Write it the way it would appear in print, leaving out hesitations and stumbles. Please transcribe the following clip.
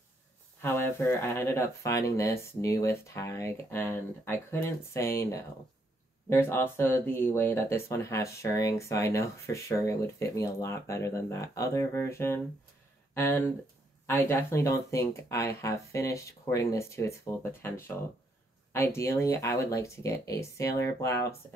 However, I ended up finding this new with tag, and I couldn't say no. There's also the way that this one has shirring, so I know for sure it would fit me a lot better than that other version. And I definitely don't think I have finished cording this to its full potential. Ideally, I would like to get a sailor blouse.